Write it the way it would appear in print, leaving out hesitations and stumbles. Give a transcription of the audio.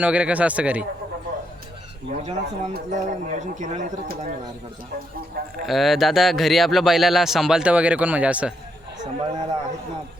वगैरे कसं असतं घरी? नियोजनाचं म्हटलं, नियोजन केल्यानंतर त्याला आम्ही बाहेर काढतो. दादा, घरी आपल्या बैलाला सांभाळतं वगैरे कोण म्हणजे असं? सांभाळण्याला आहेत ना.